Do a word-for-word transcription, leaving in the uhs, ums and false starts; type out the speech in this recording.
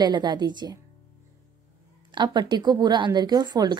लगा दीजिए। अब पट्टी को पूरा अंदर की ओर फोल्ड।